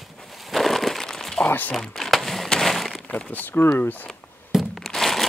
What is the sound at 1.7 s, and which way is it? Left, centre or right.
Speech, centre.